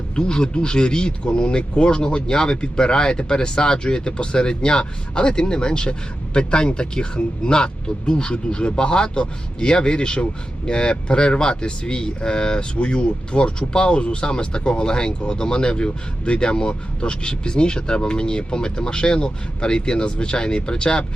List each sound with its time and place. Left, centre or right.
0.2 s speech: left